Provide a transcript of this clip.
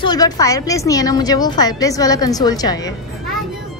But fire place नहीं है ना, मुझे वो फायर प्लेस वाला कंसोल चाहिए।